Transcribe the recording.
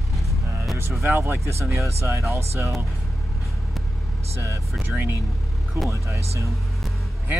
There's a valve like this on the other side also. It's for draining coolant, I assume.